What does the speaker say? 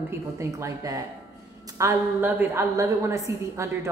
People think like that. I love it. I love it when I see the underdog.